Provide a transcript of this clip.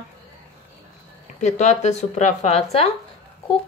Pe toată suprafața cu